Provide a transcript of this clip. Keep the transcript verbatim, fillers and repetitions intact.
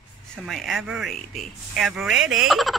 Sa may Eveready. Eveready!